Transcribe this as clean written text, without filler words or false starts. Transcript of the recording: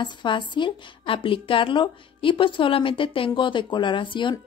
Más fácil aplicarlo y pues solamente tengo de coloración.